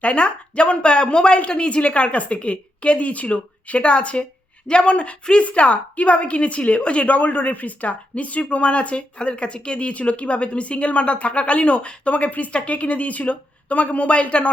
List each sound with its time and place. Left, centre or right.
0.0 s a woman's voice: left
12.1 s speech: left
12.5 s a woman's voice: left
12.7 s a woman's voice: left